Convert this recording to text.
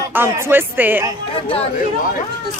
Twist it.